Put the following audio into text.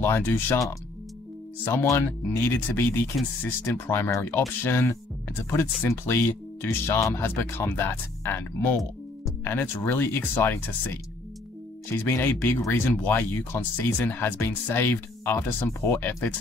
Ducharme. Someone needed to be the consistent primary option, and to put it simply, Ducharme has become that and more. And it's really exciting to see. She's been a big reason why UConn's season has been saved after some poor efforts.